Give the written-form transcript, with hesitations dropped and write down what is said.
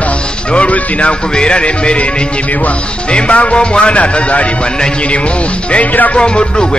N'oluusi nankubeera n'emmere nennyimibwa, nembanga omwana atazaalibwa nannyinimu, nenkirako omuddu gwe.